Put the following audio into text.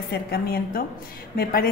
Acercamiento. Me parece.